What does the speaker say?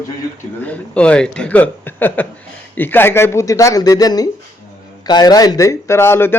होय, ठीक आहे. ही काय काय पोती टाकल ते त्यांनी, काय राहील ते तर आलो त्या.